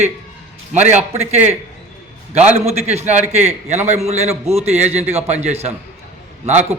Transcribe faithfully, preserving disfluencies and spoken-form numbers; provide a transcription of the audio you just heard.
మరి అప్పటికే గాలి ముద్దు కృష్ణాడికి ఎనభై మూడులోనే బూత్ ఏజెంట్గా పనిచేశాను. నాకు.